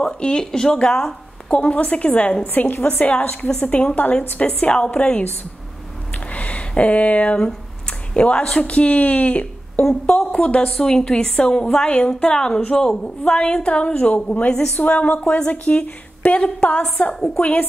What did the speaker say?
E jogar como você quiser, sem que você ache que você tem um talento especial para isso. Eu acho que um pouco da sua intuição vai entrar no jogo? Vai entrar no jogo, mas isso é uma coisa que perpassa o conhecimento.